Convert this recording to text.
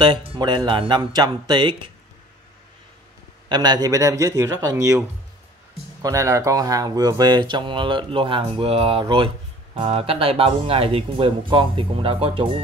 model là 500TX. Em này thì bên em giới thiệu rất là nhiều. Con này là con hàng vừa về trong lô hàng vừa rồi. Cách đây 3-4 ngày thì cũng về một con, thì cũng đã có chủ.